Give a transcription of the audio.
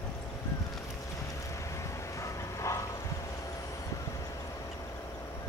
(no speech)